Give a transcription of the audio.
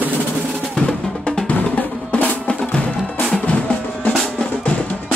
(no speech)